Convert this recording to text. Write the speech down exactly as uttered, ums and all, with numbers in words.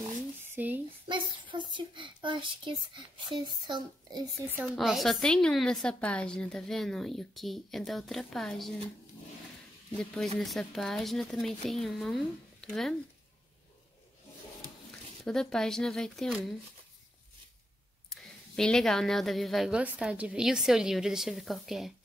Seis, seis. Mas se fosse, eu acho que se são, se são dez. Ó, só tem um nessa página, tá vendo? E o que é da outra página. Depois nessa página também tem uma, um, tá vendo? Toda página vai ter um. Bem legal, né? O Davi vai gostar de ver. E o seu livro? Deixa eu ver qual que é.